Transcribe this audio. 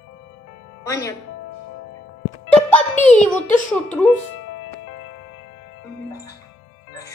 О, нет. Да побей его, ты что, трус? Мгм.